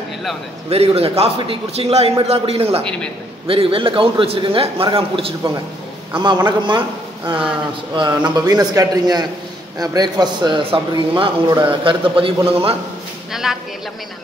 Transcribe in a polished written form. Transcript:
எல்லாம் வந்தாச்சு. வெரி குடுங்க. Coffee tea குடிச்சிங்களா? இனிமேட்டு தான் குடிக்கணுங்களா? இனிமேல். வெரி வெளில கவுண்டர் வச்சுருக்கேங்க, மறக்காமல் குடிச்சிட்டு போங்க. அம்மா வணக்கம்மா. நம்ம வீனஸ் கேட்ரிங்க பிரேக்ஃபாஸ்ட் சாப்பிட்ருக்கீங்கம்மா, உங்களோட கருத்தை பதிவு பண்ணுங்கம்மா. நல்லா இருக்கு, எல்லாமே நல்லா.